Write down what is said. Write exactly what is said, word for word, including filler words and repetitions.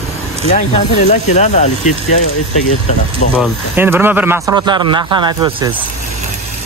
Yangi konteynerlar keladi hali kechga yo ertaga ertalab. Bo'ldi. Endi birma-bir mahsulotlarning narxlarini aytib o'tsangiz.